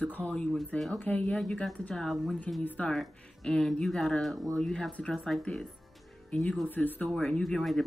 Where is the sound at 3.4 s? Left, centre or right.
Centre.